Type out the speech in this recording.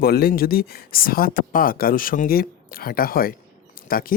বললেন, যদি 7 পা কারোর সঙ্গে হাঁটা হয় তাকে।